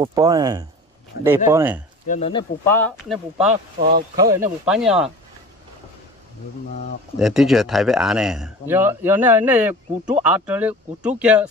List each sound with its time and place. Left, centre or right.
0.0 s speech: centre
2.0 s speech: left
2.6 s a man's voice: centre
4.2 s speech: centre
4.6 s a man's voice: centre
7.2 s a man's voice: centre